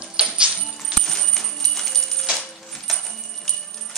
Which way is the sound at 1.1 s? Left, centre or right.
Centre.